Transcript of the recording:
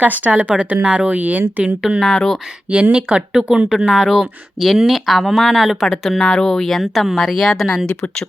కష్టాలు పడుతున్నారో, ఏం తింటున్నారో, ఎన్ని కట్టుకుంటున్నారో, ఎన్ని అవమానాలు పడుతున్నారో, ఎంత మర్యాదను అందిపుచ్చుకుంటున్నారో.